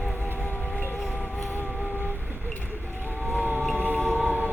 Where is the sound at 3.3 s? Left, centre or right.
Right.